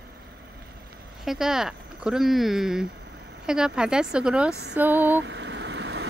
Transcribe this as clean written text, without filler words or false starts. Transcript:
해가 바닷속으로 쏙.